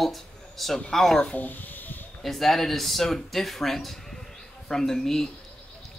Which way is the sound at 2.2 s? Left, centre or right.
Centre.